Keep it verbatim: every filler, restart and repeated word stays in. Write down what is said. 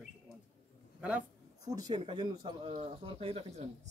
Jechuudha. Kanaaf food chain kan jennu afaan kan irra kan jiran.